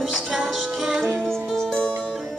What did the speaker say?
Trash can.